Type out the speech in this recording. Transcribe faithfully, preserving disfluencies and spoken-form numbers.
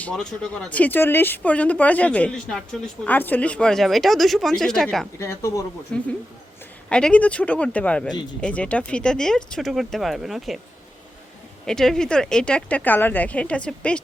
বড় ছোট করা যায়। ছিচল্লিশ পর্যন্ত পরা যাবে। ছেচল্লিশ না, আটচল্লিশ পর্যন্ত। আটচল্লিশ পরা যাবে। এটাও দুশো পঞ্চাশ টাকা। এটা এত বড় পর্যন্ত। আর এটা কিন্তু ছোট করতে পারবেন। এই যে এটা ফিতা দিয়ে ছোট করতে পারবেন। ওকে, এটার ভিতর এটা একটা কালার দেখেন, এটা হচ্ছে পেস্ট।